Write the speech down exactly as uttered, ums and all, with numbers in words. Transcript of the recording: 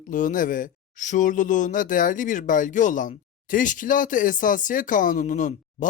Ve şuurluluğuna değerli bir belge olan Teşkilat-ı Esasiye Kanunu'nun.